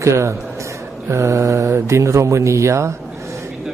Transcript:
Din România.